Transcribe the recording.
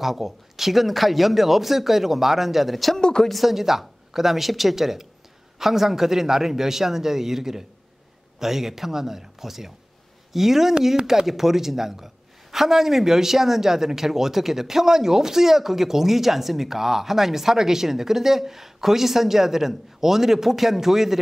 하고 기근, 칼, 염병 없을 거라고 말하는 자들은 전부 거짓 선지다. 그 다음에 17절에 항상 그들이 나를 멸시하는 자에게 이르기를 너에게 평안하리라. 보세요. 이런 일까지 벌어진다는 거예요. 하나님이 멸시하는 자들은 결국 어떻게 돼요? 평안이 없어야 그게 공의지 않습니까? 하나님이 살아계시는데. 그런데 거짓 선지자들은 오늘의 부패한 교회들의